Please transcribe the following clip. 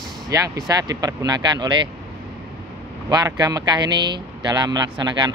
yang bisa dipergunakan oleh warga Mekah ini dalam melaksanakan